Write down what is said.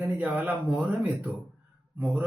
ज्यावेळेला मोहरम येतो, मोहरम.